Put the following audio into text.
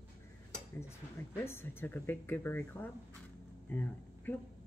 I just went like this. I took a big goobery club and I went plop.